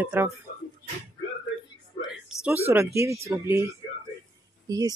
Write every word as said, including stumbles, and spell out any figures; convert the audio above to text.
сто сорок девять рублей. Есть.